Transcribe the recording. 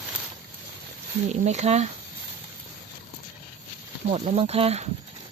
มีอีกไหมคะ หมดแล้วมั้งคะ